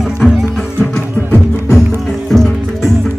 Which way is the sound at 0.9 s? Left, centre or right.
Left.